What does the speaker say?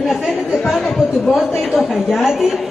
Να φαίνεται πάνω από την πόρτα ή το χαγιάτι.